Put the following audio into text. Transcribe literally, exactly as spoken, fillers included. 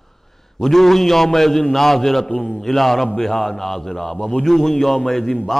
वुजूहुन यौमइज़िन नाज़िरतुन इला रब्बिहा नाज़िरा व वुजूहुन यौमइज़िन।